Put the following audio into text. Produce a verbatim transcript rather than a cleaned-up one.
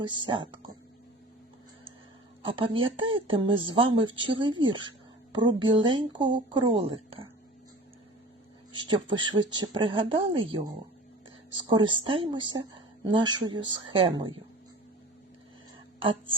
Поросятком. А пам'ятаєте, ми з вами вчили вірш про біленького кролика? Щоб ви швидше пригадали його, скористаймося нашою схемою. А